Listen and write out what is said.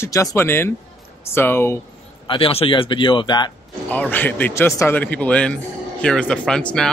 Just went in, so I think I'll show you guys video of that. All right, they just started letting people in. Here is the front now.